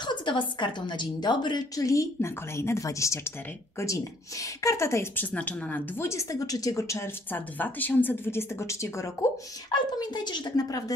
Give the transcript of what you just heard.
Przychodzę do Was z kartą na dzień dobry, czyli na kolejne 24 godziny. Karta ta jest przeznaczona na 23 czerwca 2023 roku, ale pamiętajcie, że tak naprawdę